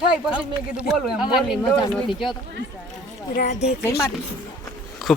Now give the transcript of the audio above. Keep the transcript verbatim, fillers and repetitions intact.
થાય પછી મેં કીધું બોલું એમ બોલીને મજા નહોતી કયો તો. રાધે. ખૂબ.